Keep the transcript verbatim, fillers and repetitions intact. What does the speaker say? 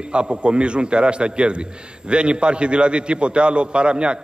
Αποκομίζουν τεράστια κέρδη. Δεν υπάρχει δηλαδή τίποτε άλλο παρά μια